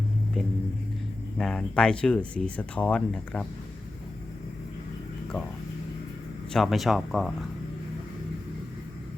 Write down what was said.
เป็น งานป้ายชื่อสีสะท้อนนะครับ ก็ ชอบไม่ชอบก็